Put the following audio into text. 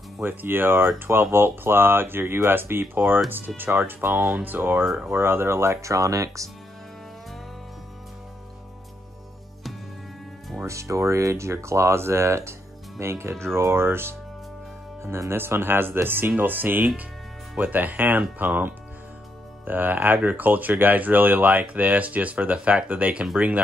with your 12-volt plugs, your USB ports to charge phones or other electronics. More storage, your closet, bank of drawers. And then this one has the single sink with a hand pump. The agriculture guys really like this just for the fact that they can bring their